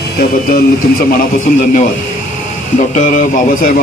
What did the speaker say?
त्याबद्दल तुमचं मनापासून धन्यवाद. डॉक्टर बाबासाहेब.